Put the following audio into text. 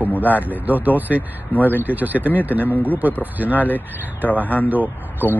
Acomodarle. 212-928-7000. Tenemos un grupo de profesionales trabajando con